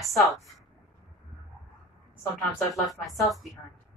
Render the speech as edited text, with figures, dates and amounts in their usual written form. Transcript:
Myself. Sometimes I've left myself behind.